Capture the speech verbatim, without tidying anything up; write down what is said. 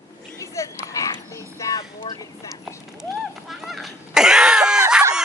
He says, Hackney Sam Morgan Savage.